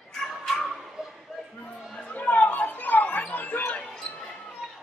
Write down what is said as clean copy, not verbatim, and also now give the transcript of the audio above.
Let's go, let's go. Hang on to it.